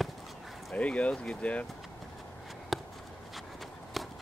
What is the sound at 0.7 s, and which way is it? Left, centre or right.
Speech, left.